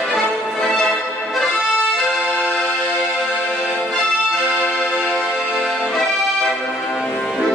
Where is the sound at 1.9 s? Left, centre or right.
Centre.